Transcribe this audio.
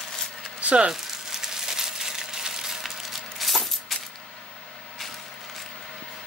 So.